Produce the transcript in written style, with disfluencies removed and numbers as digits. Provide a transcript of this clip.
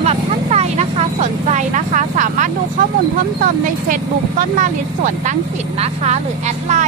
สำหรับท่านใดนะคะสนใจนะคะ สามารถดูข้อมูลเพิ่มเติมใน Facebook ต้นมาลิสสวนตั้งศิลป์นะคะ หรือ add ไล